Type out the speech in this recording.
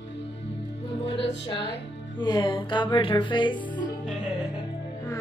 My model's shy. Yeah, covered her face.